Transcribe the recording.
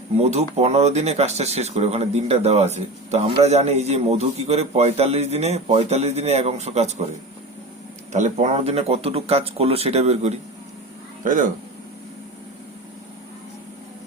মধু 15 দিনে কাজটা শেষ করে, ওখানে দিনটা দেওয়া আছে। তো আমরা জানি যে মধু কি করে 45 দিনে, 45 দিনে এক অংশ কাজ করে। তাহলে 15 দিনে কতটুকু কাজ করলো সেটা বের করি, তাই তো?